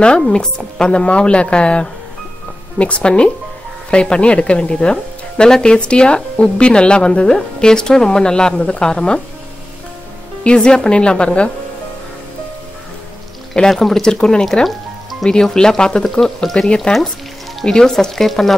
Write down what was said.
Mix அந்த மாவில் mix பண்ணி ஃப்ரை பண்ணி எடுக்க வேண்டியது தான். நல்லா டேஸ்டியாக உப்பி நல்லா வந்தது. டேஸ்ட்டும் ரொம்ப நல்லா இருந்தது. காரமாக ஈஸியாக பண்ணிடலாம் பாருங்கள். எல்லாருக்கும் பிடிச்சிருக்குன்னு நினைக்கிறேன். வீடியோ ஃபுல்லாக பார்த்ததுக்கு ஒரு பெரிய thanks. Video subscribe பண்ணாத.